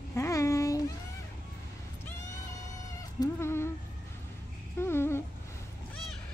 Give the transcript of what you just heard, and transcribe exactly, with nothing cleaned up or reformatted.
Hi. Mm-hmm. Mm-hmm.